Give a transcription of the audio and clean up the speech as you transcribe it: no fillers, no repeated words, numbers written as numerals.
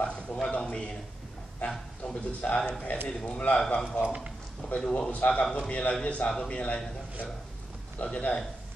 ผมว่าต้องมีนะต้องไปศึกษาในแผนที่ผมเล่าให้ฟังของก็ไปดูว่าอุตสาหกรรมก็มีอะไรวิทยาศาสตร์ก็มีอะไรนะครับแล้ว เราจะได้